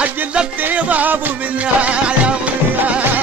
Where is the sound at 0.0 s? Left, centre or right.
Right.